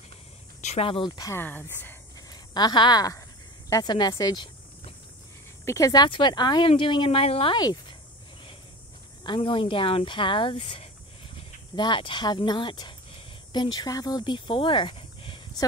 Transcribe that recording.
Traveled paths. Aha! That's a message. Because that's what I am doing in my life. I'm going down paths that have not been traveled before. So